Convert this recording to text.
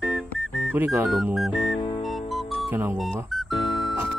뿌리가 너무 적게 나온 건가?